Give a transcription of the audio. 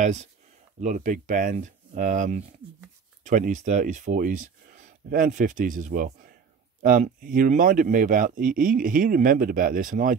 A lot of big band, 20s, 30s, 40s, and 50s as well. He reminded me about, he remembered about this, and I